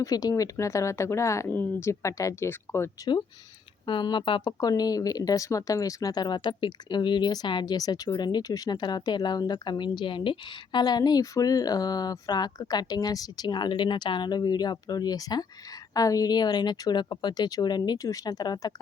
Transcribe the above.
Fitting పెట్టుకున్న తర్వాత కూడా జిప్ అటాచ్ చేసుకోవచ్చు. మా పాపకు కొన్ని డ్రెస్ మొత్తం వేసుకున్న తర్వాత వీడియోస్ యాడ్ చేస్తా చూడండి. చూసిన తర్వాత ఎలా ఉందో కమెంట్ చేయండి. అలానే ఈ full frock cutting and stitching already నా ఛానల్లో వీడియో అప్లోడ్ చేశా. ఆ వీడియో ఎవరైనా చూడకపోతే చూడండి. చూసిన తర్వాత.